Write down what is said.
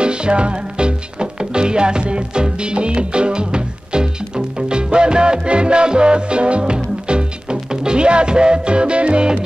We are said to be Negroes, but nothing no go so. We are said to be Negroes.